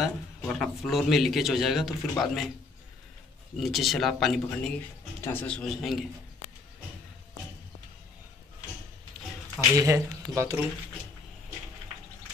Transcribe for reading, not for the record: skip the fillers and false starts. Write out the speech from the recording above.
वरना फ्लोर में लीकेज हो जाएगा तो फिर बाद में नीचे से लाभ पानी पकड़ने के चांसेस हो जाएंगे। और ये है बाथरूम।